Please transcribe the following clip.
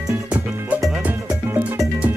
Tot bon remède.